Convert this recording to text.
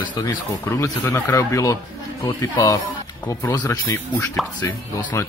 To nisu okruglice, to je na kraju bilo ko tipa, ko prozračni uštipci, doslovno.